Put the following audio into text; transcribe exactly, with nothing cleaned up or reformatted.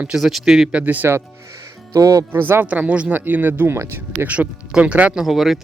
Чи за чотири п'ятдесят, то про завтра можна і не думати, якщо конкретно говорити.